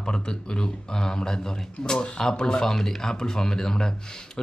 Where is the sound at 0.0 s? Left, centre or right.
Left.